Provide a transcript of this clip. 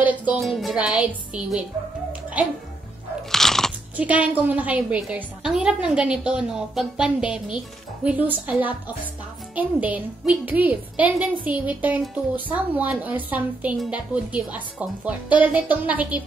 Ulit kong dried seaweed. Ay! Chikahin ko muna kayo, breakers. Ang hirap ng ganito, no? Pag pandemic, we lose a lot of stuff. And then, we grieve. Tendency, we turn to someone or something that would give us comfort. Tulad nitong nakikita